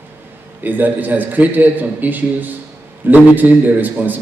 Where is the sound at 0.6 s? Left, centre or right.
Right.